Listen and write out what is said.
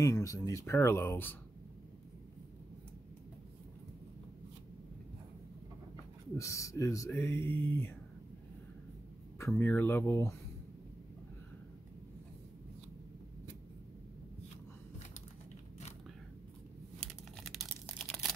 Names in these parallels. This is a premier level.